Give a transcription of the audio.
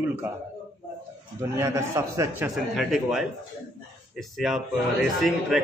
का दुनिया का सबसे अच्छा सिंथेटिक ऑयल, इससे आप रेसिंग ट्रैक।